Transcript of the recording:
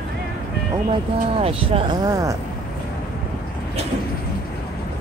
Oh my gosh, shut up.